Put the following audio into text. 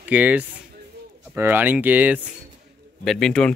Case, আপনার running case, badminton.